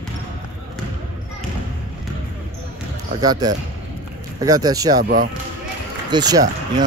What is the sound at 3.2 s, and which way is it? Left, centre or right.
Speech, centre.